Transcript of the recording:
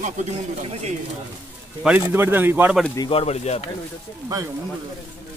పడిద్ది పడిద్ది, ఈ గోడ పడిద్ది, ఈ గోడ పడిద్ది, జాగ్రత్త.